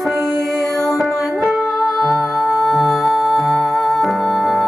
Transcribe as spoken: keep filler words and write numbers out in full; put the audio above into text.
Feel my love.